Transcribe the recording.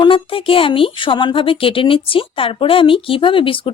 কোনার থেকে আমি সমানভাবে কেটে নিচ্ছি। তারপরে আমি কিভাবে বিস্কুট।